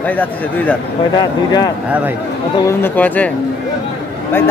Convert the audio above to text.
ভাই যাচ্ছে দুই দাঁত। কয় দাঁত? দুই দাঁত। হ্যাঁ ভাই। কত পর্যন্ত কয়েছে? ভাই?